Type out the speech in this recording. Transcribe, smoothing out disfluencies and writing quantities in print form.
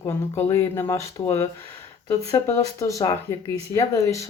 Коли нема штори, то це просто жах якийсь. Я вирішила.